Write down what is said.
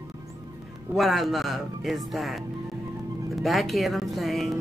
What I love is that the back end of things.